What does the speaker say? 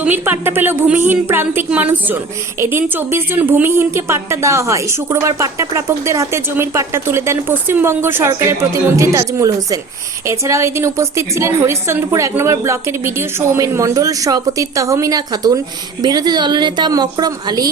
জমির পাট্টা পেল ভূমিহীন প্রান্তিক মানুষজন। এদিন 24 জন ভূমিহীনকে পাট্টা দেওয়া হয়। শুক্রবার পাট্টা প্রাপকদের হাতে জমির পাট্টা তুলে দেন পশ্চিমবঙ্গ সরকারের প্রতিমন্ত্রী তাজমুল হোসেন। এছাড়াও এদিন উপস্থিত ছিলেন হরিশ্চন্দ্রপুর ১ নম্বর ব্লকের বিডিও সৌমেন মণ্ডল, সভাপতি তাহমিনা খাতুন, বিরোধী দলনেতা মকরম আলী,